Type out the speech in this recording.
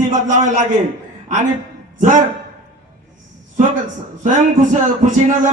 बदलावे लागेल. आणि जर स्वयं खुशीनं जर.